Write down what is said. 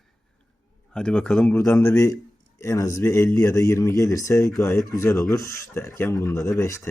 Hadi bakalım, buradan da bir en az bir 50 ya da 20 gelirse gayet güzel olur. Derken bunda da 5